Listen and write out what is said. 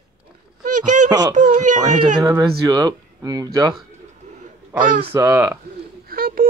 Gelmiş bu Aynı dedeme benziyor lan. Umurcak. Aynısı ha. Ha, bu.